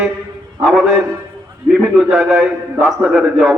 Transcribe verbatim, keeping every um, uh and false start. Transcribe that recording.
আমাদের বিভিন্ন জায়গায় রাস্তাঘাটে যে।